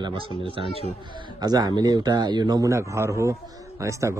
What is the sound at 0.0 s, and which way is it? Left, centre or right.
Speech, right.